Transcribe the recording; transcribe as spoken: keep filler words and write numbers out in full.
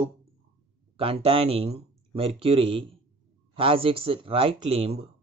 Containing mercury has its right limb.